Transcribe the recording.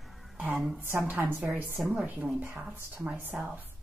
and sometimes very similar healing paths to myself.